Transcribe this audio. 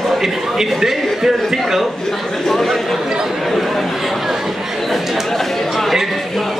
If they feel tickle, if